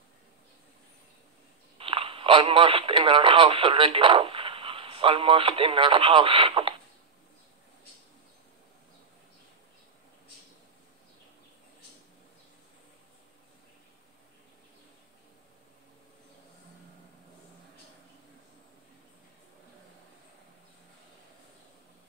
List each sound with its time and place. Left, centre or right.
1.8 s speech: right